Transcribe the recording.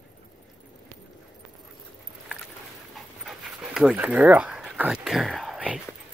Good girl. Good girl, right?